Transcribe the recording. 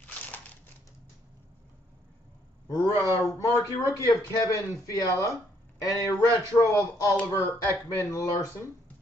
Marquee rookie of Kevin Fiala. And a retro of Oliver Ekman-Larsson.